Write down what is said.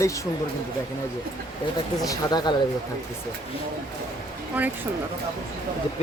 সুন্দর কিন্তু দেখেন, এই যে এটা থাকতেছে সাদা কালারের ভিতর থাকতেছে, অনেক সুন্দর। এই যে।